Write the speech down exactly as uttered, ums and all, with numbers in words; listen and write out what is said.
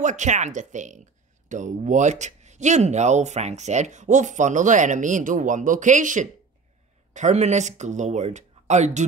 Wakanda thing. The what? You know, Frank said. We'll funnel the enemy into one location. Terminus glowered. I do